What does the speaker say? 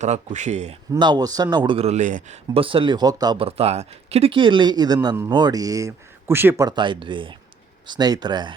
ಖುಷಿ. ನಾವು ಸಣ್ಣ ಹುಡುಗರಲ್ಲಿ ಬಸ್ಸಲ್ಲಿ ಹೋಗ್ತಾ ಬರ್ತಾ ಕಿಟಕಿಯಲ್ಲಿ ಇದನ್ನು ನೋಡಿ ಖುಷಿ ಪಡ್ತಾ ಇದ್ವಿ ಸ್ನೇಹಿತರೆ.